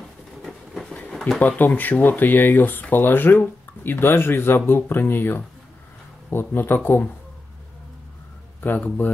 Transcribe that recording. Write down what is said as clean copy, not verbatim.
И потом чего-то я ее положил и даже и забыл про нее. Вот на таком как бы.